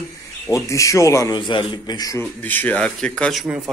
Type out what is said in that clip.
O dişi olan, özellikle şu dişi, erkek kaçmıyor.